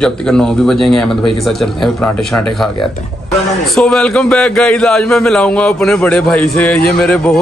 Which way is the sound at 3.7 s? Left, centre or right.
Centre.